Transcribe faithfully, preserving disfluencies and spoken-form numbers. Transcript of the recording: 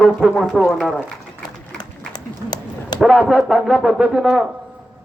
रौप्य महोत्सव होणार आहे. तर अशा चांगल्या पद्धतीनं.